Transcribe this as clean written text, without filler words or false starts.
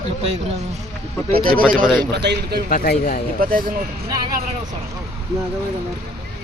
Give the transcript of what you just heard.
20, 25. 25. 25 ನೋಡ್ರಿ.